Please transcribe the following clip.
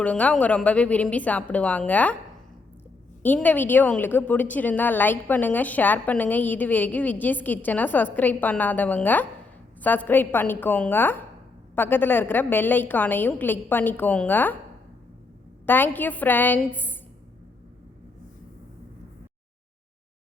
கொடுங்க, அவங்க ரொம்பவே விரும்பி சாப்பிடுவாங்க. இந்த வீடியோ உங்களுக்கு பிடிச்சிருந்தா லைக் பண்ணுங்கள், ஷேர் பண்ணுங்கள். இது வரைக்கும் விஜய்ஸ் கிச்சனை சப்ஸ்கிரைப் பண்ணாதவங்க சப்ஸ்கிரைப் பண்ணிக்கோங்க. பக்கத்தில் இருக்கிற பெல் ஐக்கானையும் கிளிக் பண்ணிக்கோங்க. Thank you friends.